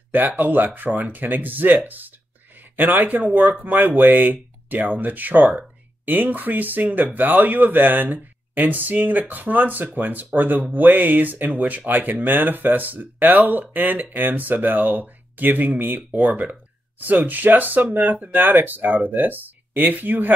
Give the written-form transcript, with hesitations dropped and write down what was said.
that electron can exist. And I can work my way down the chart, increasing the value of n and seeing the consequence or the ways in which I can manifest L and M sub L, giving me orbital. So just some mathematics out of this. If you